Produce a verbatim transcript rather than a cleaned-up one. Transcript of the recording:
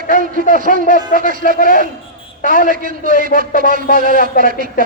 কাঙ্ক্ষিত সংবাদ প্রকাশ না করেন, তাহলে কিন্তু এই বর্তমান বাজারে আপনারা টিকতে।